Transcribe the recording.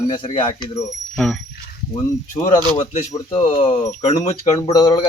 ನಮ್ಮ ಹೆಸರಿಗೆ ಹಾಕಿದ್ರು. ಒಂದ್ ಚೂರು ಅದು ಒತ್ಲಿಸ್ಬಿಡ್ತು, ಕಣ್ಣು ಮುಚ್ಚಿ ಕಣ್ಣು ಬಿಡೋದ್ರೊಳಗೆ.